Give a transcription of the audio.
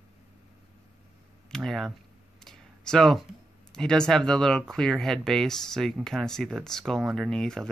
Yeah. So he does have the little clear head base, so you can kind of see that skull underneath of